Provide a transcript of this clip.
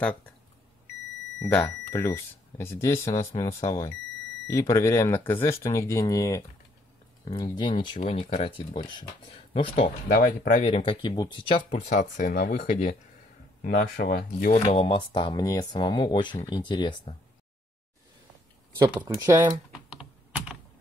Такт. Да, плюс. Здесь у нас минусовой. И проверяем на КЗ, что нигде ничего не коротит больше. Ну что, давайте проверим, какие будут сейчас пульсации на выходе нашего диодного моста. Мне самому очень интересно. Все, подключаем.